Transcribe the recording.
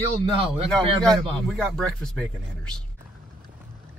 No, that's bare minimum. We got breakfast Baconators.